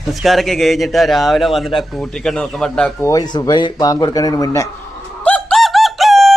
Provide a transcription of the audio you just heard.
നിസ്കാരമൊക്കെ കഴിഞ്ഞിട്ട് രാവിലെ വന്നിട്ട് ആ കൂട്ടിക്കൊണ്ട് നോക്കുമ്പോൾ കോഴി സുബൈ ബാങ്ക് കൊടുക്കുന്നതിന് മുന്നേ.